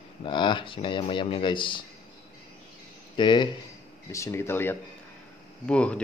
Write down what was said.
Nah, sini ayam-ayamnya guys. Oke, di sini kita lihat. Buh,